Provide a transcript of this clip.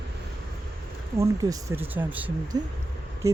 Onu göstereceğim şimdi.